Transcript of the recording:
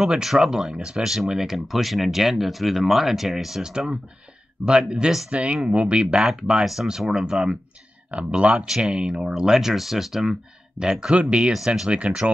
Bit troubling, especially when they can push an agenda through the monetary system. But this thing will be backed by some sort of a blockchain or a ledger system that could be essentially controlled.